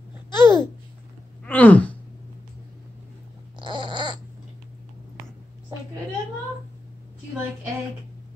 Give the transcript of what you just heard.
Is that good, Emma? Do you like egg?